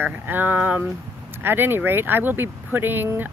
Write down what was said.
At any rate, I will be putting